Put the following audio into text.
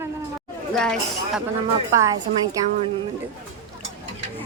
Guys, അപ്പം നമ്മ പായസം മേടിക്കാൻ വേണ്ടുന്നുണ്ട്.